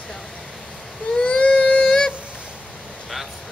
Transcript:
That's